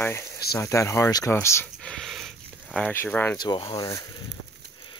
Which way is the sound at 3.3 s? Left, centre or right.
Centre.